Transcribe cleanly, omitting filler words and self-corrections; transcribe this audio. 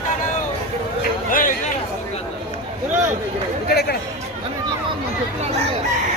ఇక్కడ.